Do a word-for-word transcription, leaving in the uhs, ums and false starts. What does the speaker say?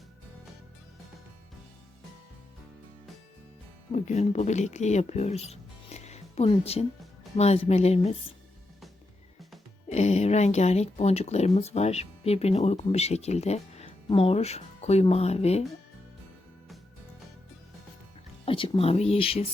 Bugün bu bilekliği yapıyoruz. Bunun için malzemelerimiz e, rengarenk boncuklarımız var. Birbirine uygun bir şekilde mor, koyu mavi, açık mavi, yeşil,